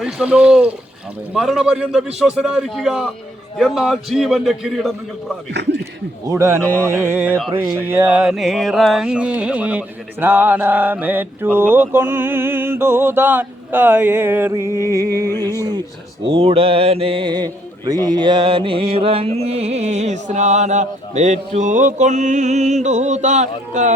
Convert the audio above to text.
Praise the Lord. മരണപര്യന്തം വിശ്വസ്തരായിരിക്കുക, എന്നാൽ ജീവന്റെ കിരീടം നിങ്ങൾ പ്രാപിക്കും. ഉടനെ പ്രിയനിറങ്ങി സ്നാനമേറ്റുകൊണ്ടു താൻ കയറി. ഉടനെ പ്രിയനിറങ്ങി സ്നാനമേറ്റുകൊണ്ടു താൻ.